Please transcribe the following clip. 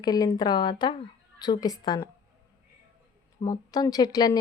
వెళ్ళిన తర్వాత చూపిస్తాను. మొత్తం చెట్లన్నీ.